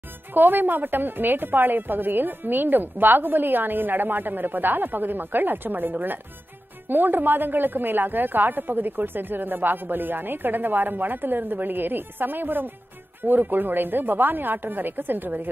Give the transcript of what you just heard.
கோவை மாவட்டம் மேட்டுப்பாளையம் பகுதியில் மீண்டும் பாகுபலி யானையின் நடமாட்டம் இருப்பதால் அப்பகுதி மக்கள் அச்சமடைந்துள்ளனர். 3 மாதங்களுக்கு மேலாக காட்டுப்பகுதிக்குள் சென்றிருந்த பாகுபலி யானை கடந்த வாரம் வனத்திலிருந்து வெளியேறி சமயபுரம் ஊருக்குள் நுழைந்து பவானி ஆற்றங்கரைக்கு சென்று வருகிறது.